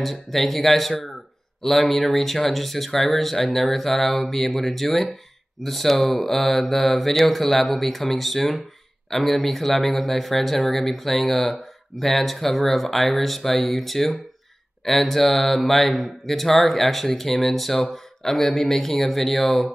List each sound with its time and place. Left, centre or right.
0.0 s speech: centre